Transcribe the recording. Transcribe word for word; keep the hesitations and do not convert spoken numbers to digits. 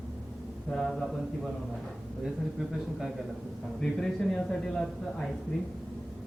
तर आज आपण ती बनवणार आहे. यासाठी प्रिपरेशन काय काय लागतं सांगा. प्रिपरेशन यासाठी लागतं आईस्क्रीम.